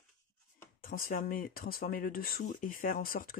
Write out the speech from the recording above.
Transformer le dessous et faire en sorte que